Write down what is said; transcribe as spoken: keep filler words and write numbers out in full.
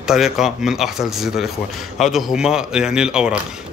طريقه من أحسن الزيت الاخوان. هادو هما يعني الأوراق.